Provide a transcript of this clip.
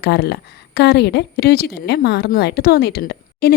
ക്കാറില്ല. കറിയുടെ രുചി തന്നെ മാറുന്നതായിട്ട് തോന്നിയിട്ടുണ്ട്. ഇനി